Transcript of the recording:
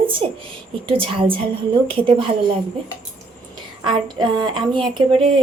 হয়েছে, একটু ঝাল ঝাল হলেও খেতে ভালো লাগবে। আর আমি একেবারে।